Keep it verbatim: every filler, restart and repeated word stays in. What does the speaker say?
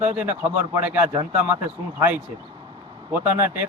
હોય તો એને ખબર પડે કે આ જનતા માથે શું થાય છે. પોતાના ટેક્સ.